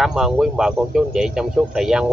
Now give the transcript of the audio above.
Cảm ơn quý bà cô chú anh chị trong suốt thời gian.